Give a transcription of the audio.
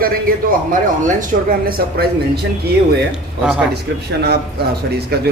करेंगे तो हमारे ऑनलाइन स्टोर पे हमने सब प्राइस मेंशन किए हुए हैं और इसका डिस्क्रिप्शन आप सॉरी इसका जो।